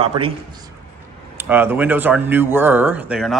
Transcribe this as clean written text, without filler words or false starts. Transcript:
Property. The windows are newer. They are not.